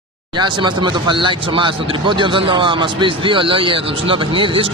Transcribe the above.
Γεια σας, είμαστε με το φαλιλάκι της ομάδας των Τριπόντιων. Θέλω να μας πεις δύο λόγια για το ψηλό παιχνίδι.